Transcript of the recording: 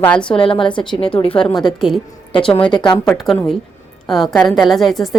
वाल सोलायला मला सचिनने थोडीफार मदत केली, त्याच्यामुळे ते काम पटकन होईल, कारण त्याला जायचं असतं.